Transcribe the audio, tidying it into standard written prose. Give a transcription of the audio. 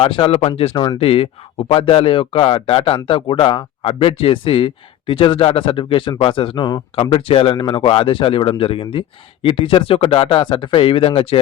పాఠశాలలో పనిచేసినటువంటి ఉపాధ్యాయుల యొక్క డేటా అంతా కూడా అప్డేట్ చేసి teachers data certification ప్రాసెస్ను కంప్లీట్ చేయాలని మనకు ఆదేశాలు ఇవ్వడం జరిగింది. ఈ టీచర్స్ యొక్క డేటా సర్టిఫై ఏ విధంగా చేయాలి?